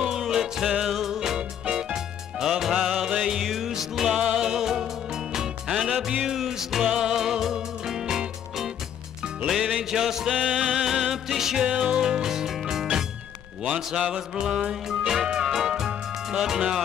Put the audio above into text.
Only tell of how they used love and abused love, leaving just empty shells. Once I was blind, but now.